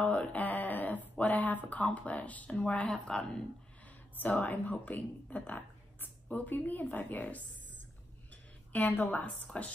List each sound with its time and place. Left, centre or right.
0.0 s a sound: left
1.7 s speech: left
2.9 s speech: centre
4.2 s speech: left
8.7 s speech: left